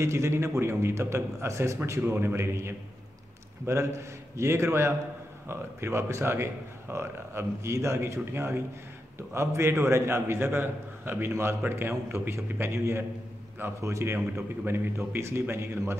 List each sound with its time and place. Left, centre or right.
0.0 s speech: right